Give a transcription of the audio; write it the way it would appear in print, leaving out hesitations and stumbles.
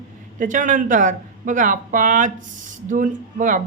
त्याच्यानंतर बघा 5 2 बघा.